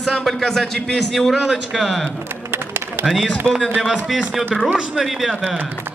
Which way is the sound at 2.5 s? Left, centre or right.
Right.